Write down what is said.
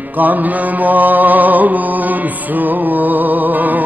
Kanlım olursun.